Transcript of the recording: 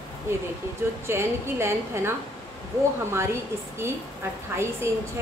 ये देखिए जो चैन की लेंथ है ना वो हमारी इसकी 28 इंच है।